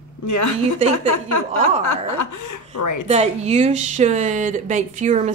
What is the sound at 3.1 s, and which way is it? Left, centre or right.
A woman's voice, centre.